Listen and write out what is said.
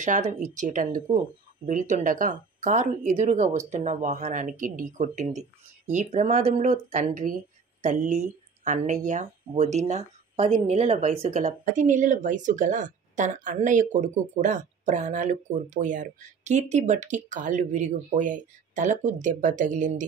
ప్రసాదం ఇచ్చేటందుకు వెళ్తుండగా కారు ఎదురుగా వస్తున్న వాహనానికి ఢీకొట్టింది. ఈ ప్రమాదంలో తండ్రి, తల్లి, అన్నయ్య, వదిన, 10 నెలల వయసు గల తన అన్నయ్య కొడుకు కూడా ప్రాణాలు కోల్పోయారు. కీర్తి భట్కి కాళ్ళు విరిగిపోయాయి, తలకు దెబ్బ తగిలింది.